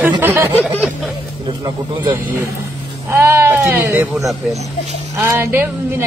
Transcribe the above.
Ndio tunakutunza vizuri. Lakini ndevu napenda. Ah, ndevu mimi.